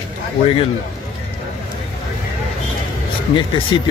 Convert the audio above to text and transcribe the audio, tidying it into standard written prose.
O en este sitio.